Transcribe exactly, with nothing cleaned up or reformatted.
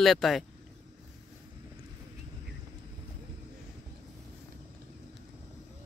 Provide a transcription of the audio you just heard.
लेता है।